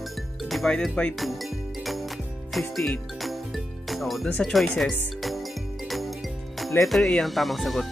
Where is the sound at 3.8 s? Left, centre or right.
Centre.